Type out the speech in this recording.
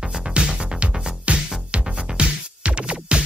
(no speech)